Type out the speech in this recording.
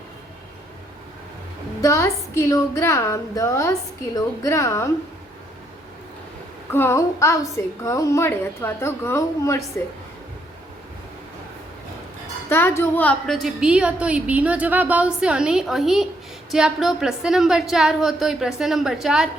10 kilogram, 10 kilogram ઘઉં આવશે, ઘઉં મળે અથવા તો ઘઉં મળશે. તો આ જોવો, આપણો જે બી હતો એ બીનો જવાબ આવશે અને અહીં જે આપણો પ્રશ્ન નંબર 4 હતો એ પ્રશ્ન નંબર 4.